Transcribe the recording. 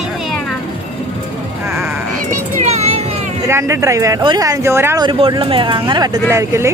രണ്ട് ഡ്രൈവ് വേണം. ഒരു കാര്യം ചെയ്യ്, ഒരാൾ ഒരു ബോട്ടിലും അങ്ങനെ പറ്റത്തില്ലായിരിക്കില്ലേ?